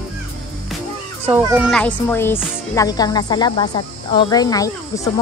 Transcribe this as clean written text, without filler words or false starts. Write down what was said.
So kung nais mo is lagi kang nasa labas at overnight, gusto mo.